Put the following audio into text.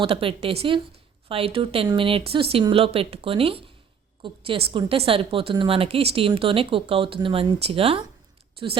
మూత పెట్టేసి 5 to 10 minutes సిమ్లో పెట్టుకొని కుక్ చేసుకుంటే సరిపోతుంది మనకి. స్టీమ్తోనే కుక్ అవుతుంది మంచిగా. చూసా.